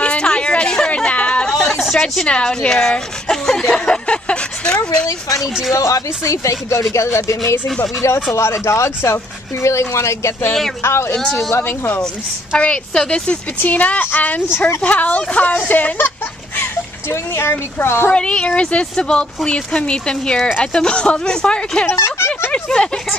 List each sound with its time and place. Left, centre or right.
0.0 s a sound: centre
1.5 s a sound: centre
2.2 s speech: left
5.7 s speech: left
11.1 s speech: centre
11.5 s speech: left
12.5 s speech: left
13.6 s speech: left
17.1 s speech: left
18.1 s speech: centre
21.9 s speech: left
22.5 s speech: centre